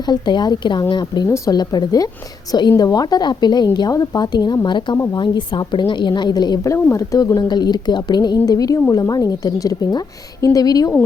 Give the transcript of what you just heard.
தயாரிக்கிறாங்க அப்படின்னு சொல்லப்படுது. ஸோ இந்த வாட்டர் ஆப்பிளை எங்கேயாவது பார்த்தீங்கன்னா மறக்காமல் வாங்கி சாப்பிடுங்க. ஏன்னா இதில் எவ்வளவு மருத்துவ குணங்கள் இருக்குது அப்படின்னு இந்த வீடியோ மூலமாக நீங்கள் தெரிஞ்சிருப்பீங்க. இந்த வீடியோ.